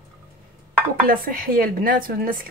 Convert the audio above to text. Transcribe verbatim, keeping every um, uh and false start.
اكله صحية البنات والناس.